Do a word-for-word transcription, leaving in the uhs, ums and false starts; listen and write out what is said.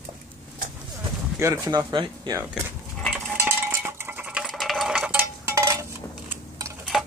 You got it turned off, right? Yeah, okay.